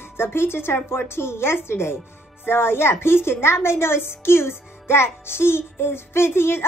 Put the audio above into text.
So Peach just turned 14 yesterday. So yeah, Peach cannot make no excuse that she is 15 years